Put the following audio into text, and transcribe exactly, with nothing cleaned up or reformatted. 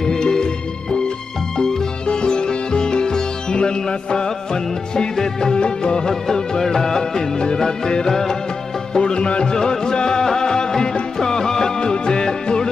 नन्ना सा पंछी रे तू बहुत बड़ा पिंजरा तेरा, उड़ना जो चाहा भी कहाँ तुझे।